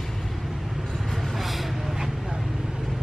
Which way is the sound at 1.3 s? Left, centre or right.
Centre.